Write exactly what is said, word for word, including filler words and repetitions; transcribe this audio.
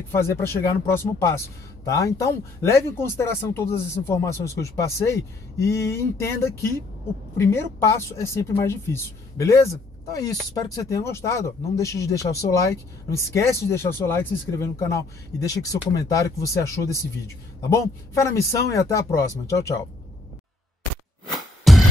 Que fazer para chegar no próximo passo, tá? Então, leve em consideração todas essas informações que eu te passei e entenda que o primeiro passo é sempre mais difícil, beleza? Então é isso, espero que você tenha gostado. Não deixe de deixar o seu like, não esquece de deixar o seu like, se inscrever no canal e deixa aqui seu comentário o que você achou desse vídeo, tá bom? Fé na missão e até a próxima. Tchau, tchau.